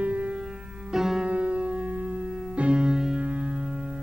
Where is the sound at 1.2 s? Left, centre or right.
Right.